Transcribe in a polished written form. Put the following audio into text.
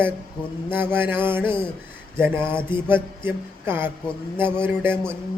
ക്കുന്നവനാണ്. ജനാധിപത്യം കാക്കുന്നവരുടെ.